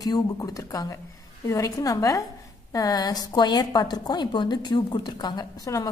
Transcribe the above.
Cube கொடுத்துருக்காங்க. இது வரைக்கும் நம்ம ஸ்கொயர் பார்த்துருக்கோம். இப்போ வந்து கியூப் கொடுத்துருக்காங்க. ஸோ நம்ம